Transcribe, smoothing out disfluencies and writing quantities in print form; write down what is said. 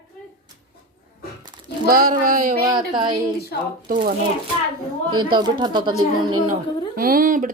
ಬಾರ್ವಾ ಯವ್ವ ತಾಯಿ. ತೂ ನೋಡು, ಇಂಥವು ಬಿಟ್ಟು ಹತ್ತವ್ ತಂದಿದ್ ನೋಡಿ ನೀನು. ಬಿಡ್.